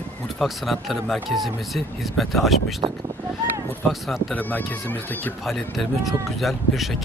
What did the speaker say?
Mutfak Sanatları Merkezimizi hizmete açmıştık. Mutfak Sanatları Merkezimizdeki faaliyetlerimiz çok güzel bir şekilde.